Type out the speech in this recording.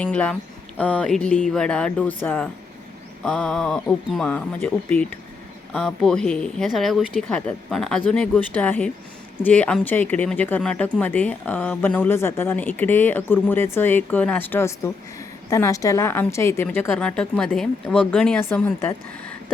मॉर्निंगला इडली, वडा, डोसा, उपमा म्हणजे उपीट, पोहे ह्या सगळ्या गोष्टी खातात. पण अजून एक गोष्ट आहे जे आमच्या इकडे म्हणजे कर्नाटकमध्ये बनवलं जातात आणि इकडे कुरमुऱ्याचं एक नाश्ता असतो. त्या नाश्त्याला आमच्या इथे म्हणजे कर्नाटकमध्ये वग्गणी असं म्हणतात.